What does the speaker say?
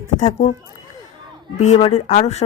থাকুন বিয়েবাড়ির আরও সব।